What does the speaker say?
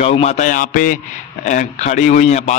गौ माता यहाँ पे खड़ी हुई है।